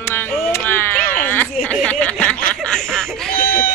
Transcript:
Omukanze.